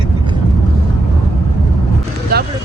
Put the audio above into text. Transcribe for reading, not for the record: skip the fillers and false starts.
તો આપણે.